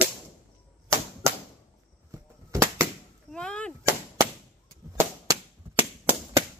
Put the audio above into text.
Come on.